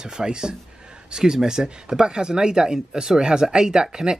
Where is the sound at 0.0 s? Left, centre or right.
Right.